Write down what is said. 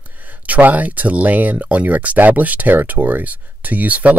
Try to land on your established territories to use fellow